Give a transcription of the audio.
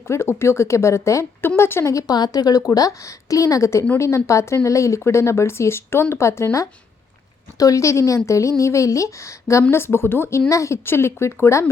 Liquid ಉಪಯೋಗಕ್ಕೆ ಬರುತ್ತೆ. ತುಂಬ ಚೆನ್ನಾಗಿ ಪಾತ್ರೆಗಳು ಕೂಡ ಕ್ಲೀನ್ ಆಗುತ್ತೆ. ನೋಡಿ, ನನ್ನ ಪಾತ್ರೆನೆಲ್ಲ ಈ ಲಿಕ್ವಿಡನ್ನು ಬಳಸಿ ಎಷ್ಟೊಂದು ಪಾತ್ರೆನ ತೊಳೆದಿದ್ದೀನಿ ಅಂತೇಳಿ ನೀವೇ ಇಲ್ಲಿ ಗಮನಿಸಬಹುದು. ಇನ್ನೂ ಹೆಚ್ಚು ಲಿಕ್ವಿಡ್ ಕೂಡ.